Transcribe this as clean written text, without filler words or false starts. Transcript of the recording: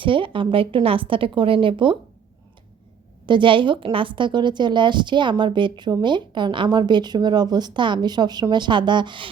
আমরা একটু নাস্তাটা করে নেব। তো যাই হোক, নাস্তা করে চলে আসছি আমার বেডরুমে, কারণ আমার বেডরুমের অবস্থা, আমি সবসময় সাদা।